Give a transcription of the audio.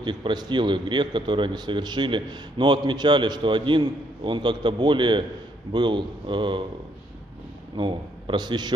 Их простил их грех, который они совершили, но отмечали, что один, он как-то более был просвещен.